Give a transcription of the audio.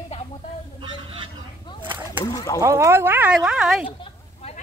Ôi ôi quá ơi, quá ơi.